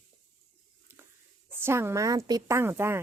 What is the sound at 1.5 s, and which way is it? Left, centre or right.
A woman's voice, centre.